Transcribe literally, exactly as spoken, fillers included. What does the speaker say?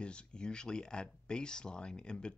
Is usually at baseline in between.